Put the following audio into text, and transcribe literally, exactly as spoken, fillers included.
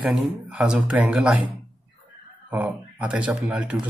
ठिकाणी हा जो ट्रँगल आहे, आता याच्या आपल्याला अल्टिट्यूड.